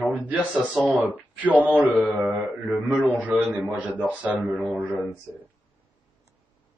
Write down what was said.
J'ai envie de dire, ça sent purement le melon jaune, et moi j'adore ça, le melon jaune. C'est.